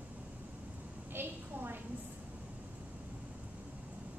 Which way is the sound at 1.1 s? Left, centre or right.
Right.